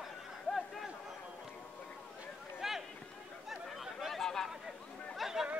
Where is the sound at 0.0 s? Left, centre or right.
Centre.